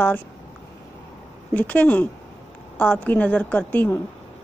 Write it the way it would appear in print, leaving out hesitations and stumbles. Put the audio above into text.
लिखे हैं, आपकी नज़र करती हूँ।